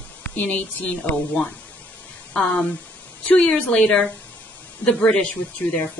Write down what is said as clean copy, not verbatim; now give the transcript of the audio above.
in 1801. 2 years later, the British withdrew their